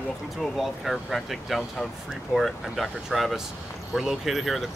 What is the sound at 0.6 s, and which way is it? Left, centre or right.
Speech, centre.